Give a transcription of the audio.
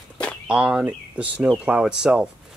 on the snowplow itself.